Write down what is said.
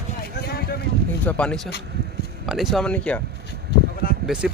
চোৱা, পানী চোৱা, পানী চোৱা মানে কি আৰু বেছি।